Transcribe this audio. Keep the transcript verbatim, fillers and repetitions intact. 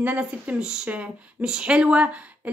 أنا ست مش مش حلوة.